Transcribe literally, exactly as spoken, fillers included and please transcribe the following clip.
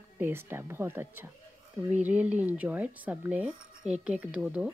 Test है, बहुत अच्छा। तो we really enjoyed, सबने एक एक दो दो।